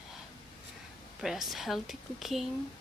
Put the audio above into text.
Press healthy cooking.